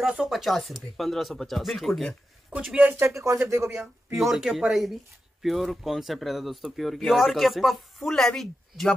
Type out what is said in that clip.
1550 रुपए। 1550। बिल्कुल भैया। कुछ भी इस टाइप के कॉन्सेप्ट देखो भैया, प्योर के ऊपर है ये भी। प्योर कॉन्सेप्ट रहता है दोस्तों, प्योर के ऊपर फुल हैवी।